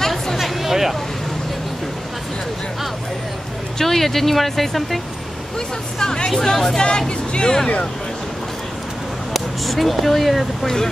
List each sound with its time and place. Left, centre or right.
0.0 s a sound: centre
3.7 s speech: centre
5.9 s speech: centre
6.8 s speech: left
9.3 s speech: centre